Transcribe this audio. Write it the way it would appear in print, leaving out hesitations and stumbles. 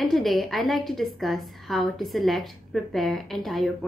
And today I'd like to discuss how to select, prepare, and tie your